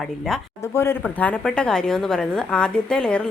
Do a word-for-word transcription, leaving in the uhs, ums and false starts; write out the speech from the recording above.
പാടില്ല. അതുപോലെ ഒരു പ്രധാനപ്പെട്ട കാര്യമെന്ന് പറയുന്നത് ആദ്യത്തെ ലെയറിൽ.